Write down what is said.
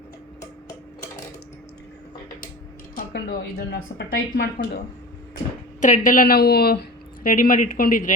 ಹಾಕ್ಕೊಂಡು ಇದನ್ನು ಸ್ವಲ್ಪ ಟೈಟ್ ಮಾಡಿಕೊಂಡು ಥ್ರೆಡ್ಡೆಲ್ಲ ನಾವು ರೆಡಿ ಮಾಡಿ ಇಟ್ಕೊಂಡಿದ್ರೆ.